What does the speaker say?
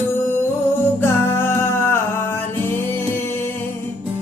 গানে।